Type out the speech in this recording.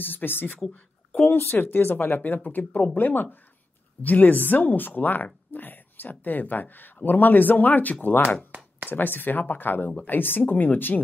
Específico com certeza vale a pena, porque problema de lesão muscular, você até vai. Agora, uma lesão articular, você vai se ferrar pra caramba. Aí 5 minutinhos.